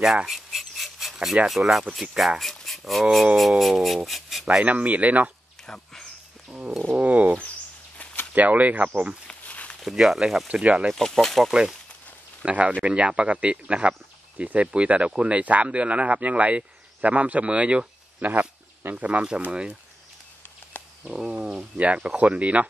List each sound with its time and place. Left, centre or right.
0.3 s rub: centre
1.5 s speech: centre
3.8 s a sound: centre
4.6 s speech: right
5.7 s speech: centre
7.0 s speech: right
9.3 s a sound: left
9.8 s speech: centre
10.5 s speech: right
11.0 s speech: centre
12.4 s speech: right
21.0 s speech: centre
21.4 s speech: right